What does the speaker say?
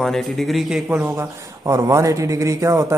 180 degree के equal होगा। और 180 डिग्री क्या होता है?